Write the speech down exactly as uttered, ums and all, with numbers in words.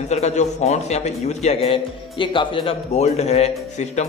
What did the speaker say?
का जो फॉन्ट्स यहाँ पे यूज किया गया है ये काफ़ी ज़्यादा बोल्ड है। सिस्टम।